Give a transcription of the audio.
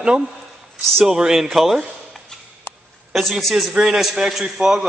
Platinum, silver in color. As you can see, it's a very nice factory fog.